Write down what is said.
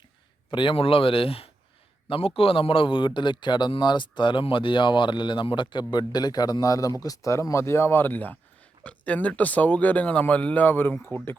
പ്രിയമുള്ളവരെ, നമുക്ക് നമ്മുടെ വീട്ടിൽ കിടന്നാൽ സ്ഥലം മതിയാവാറില്ലല്ലേ? നമ്മുടെയൊക്കെ ബെഡിൽ കിടന്നാൽ നമുക്ക് സ്ഥലം മതിയാവാറില്ല. എന്നിട്ട് സൗകര്യങ്ങൾ നമ്മളെല്ലാവരും കൂട്ടി.